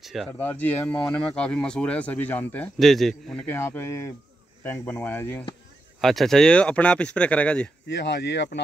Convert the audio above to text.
अच्छा। सरदार जी है, मवाने में काफ़ी मशहूर है, सभी जानते हैं। जी जी। उनके यहाँ पे ये टैंक बनवाया जी। अच्छा, ये अपना आप स्प्रे करेगा जी? ये हाँ जी, अपना।